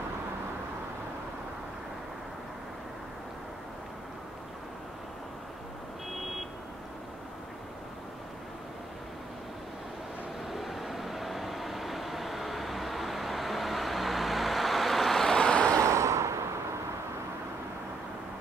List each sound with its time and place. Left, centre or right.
10.5 s vehicle: centre
15.3 s vehicle: left
15.8 s vehicle: right